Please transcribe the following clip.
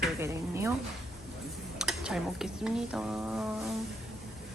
이렇게 돼 있네요. 잘 먹겠습니다.